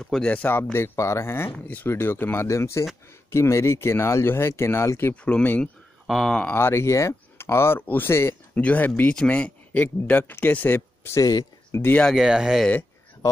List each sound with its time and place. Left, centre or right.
0.0 s speech: centre
0.7 s speech: left
2.4 s speech: left
5.1 s speech: centre
6.0 s speech: centre
6.5 s speech: left
8.1 s speech: left
8.5 s speech: left
11.1 s speech: left
11.7 s speech: left
12.2 s speech: centre